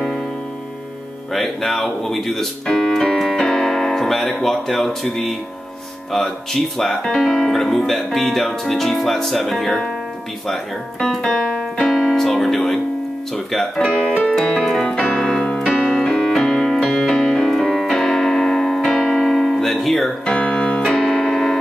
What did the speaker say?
Right now, when we do this chromatic walk down to the G flat, we're going to move that B down to the G flat 7 here, the B flat here. That's all we're doing. So we've got, and then here,